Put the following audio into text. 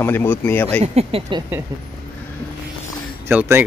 मजबूत नहीं है भाई। चलते हैं।